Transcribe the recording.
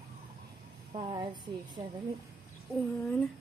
5, 6, 7, 8. 1.